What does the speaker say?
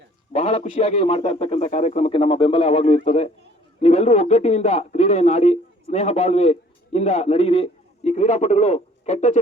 ಬಹಳ ಖುಷಿಯಾಗಿ ಮಾಡ್ತಾ ಇರ್ತಕ್ಕಂಥ ಕಾರ್ಯಕ್ರಮಕ್ಕೆ ನಮ್ಮ ಬೆಂಬಲ ಯಾವಾಗಲೂ ಇರ್ತದೆ. ನೀವೆಲ್ಲರೂ ಒಗ್ಗಟ್ಟಿನಿಂದ ಕ್ರೀಡೆಯನ್ನು ಆಡಿ, ಸ್ನೇಹ ಬಾಳ್ವೆ ಇಂದ ನಡೆಯಿರಿ. ಈ ಕ್ರೀಡಾಪಟುಗಳು ಕೆಟ್ಟ.